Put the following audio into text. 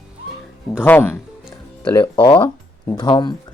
ধম, তাহলে অ ধম।